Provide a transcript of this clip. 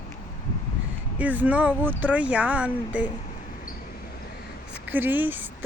І знову троянди. Скрізь.